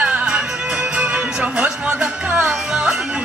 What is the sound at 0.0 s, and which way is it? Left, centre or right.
Music, centre.